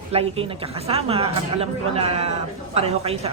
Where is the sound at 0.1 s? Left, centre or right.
Right.